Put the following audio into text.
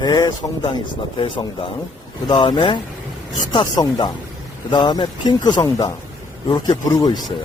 대성당이 있습니다. 대성당. 그 다음에 수탉성당, 그 다음에 핑크성당, 이렇게 부르고 있어요.